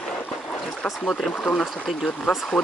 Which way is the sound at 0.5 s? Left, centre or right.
Left.